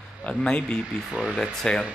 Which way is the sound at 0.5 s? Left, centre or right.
Centre.